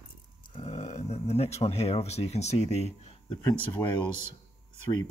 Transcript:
And then the next one here, obviously you can see the Prince of Wales 3.